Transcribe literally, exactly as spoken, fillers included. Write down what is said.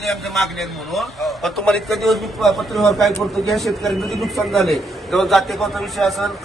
आमच्या मागण्या आहेत म्हणून. पण तुम्हाला इतका दिवस मी प- पत्रव्यवहार काय करतो की या शेतकऱ्यांचं जे नुकसान झाले, जेव्हा जातेगावचा विषय असेल.